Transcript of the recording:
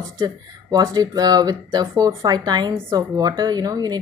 Washed it with 4-5 times of water. You need.